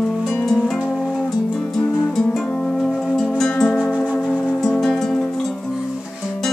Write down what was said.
(no speech)